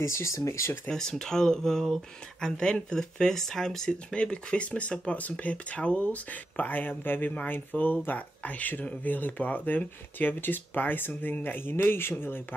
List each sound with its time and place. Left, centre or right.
0.0 s speech: left
0.8 s speech: centre; by 12.4 s left